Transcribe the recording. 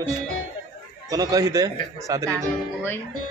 कोनो कही दे सादरी में।